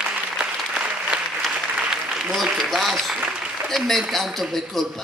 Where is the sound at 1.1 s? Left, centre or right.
Centre.